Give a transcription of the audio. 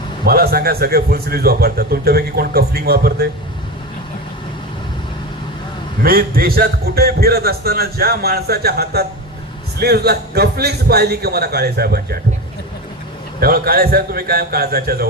मला सांगा, सगळे फुल स्लीव्ह वापरतात, तुमच्यापैकी कोण कफलिंग वापरते? मी देशात कुठे फिरत असताना ज्या माणसाच्या हातात स्लीव्हला कफलिंग पाहिली की मला काळे साहेबांची आठवण. त्यामुळे काळे साहेब, तुम्ही कायम काळजाच्या जवळ.